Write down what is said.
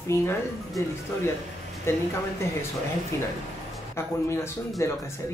Final de la historia, técnicamente es eso, es el final. La culminación de lo que sería.